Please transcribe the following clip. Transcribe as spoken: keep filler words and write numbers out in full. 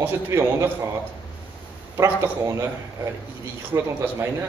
Ons het twee honde gehad. Pragtige honde. Uh, die groot hond was myne.